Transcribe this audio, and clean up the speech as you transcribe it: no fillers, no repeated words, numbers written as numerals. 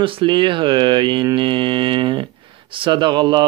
لے اِن۔ صدق اللہ۔